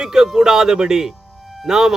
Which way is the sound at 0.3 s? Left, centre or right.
Centre.